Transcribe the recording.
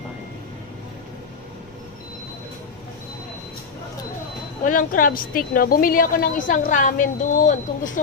Walang crab stick, no? Bumili ako ng isang ramen doon. Kung gusto